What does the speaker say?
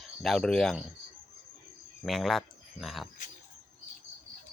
ดาวเรือง แมงลักนะครับ